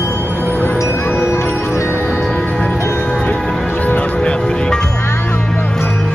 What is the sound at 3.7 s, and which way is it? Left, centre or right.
Music, left.